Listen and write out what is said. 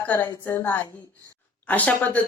करायचं नाही. अशा पद्धतीने.